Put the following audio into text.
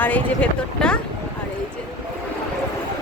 আর এই যে ভেতরটা, আর এই যে।